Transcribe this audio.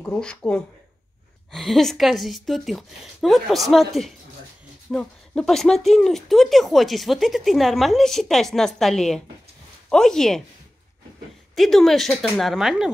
Игрушку. Скажи, что ты... Ну вот посмотри. Ну посмотри, ну что ты хочешь? Вот это ты нормально считаешь на столе? Ое! Ты думаешь, это нормально?